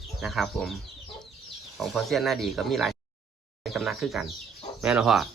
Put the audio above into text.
นะครับผม ของพ่อเซียนนาดีก็มีหลาย สำนักคือกัน แม่นบ่พ่อ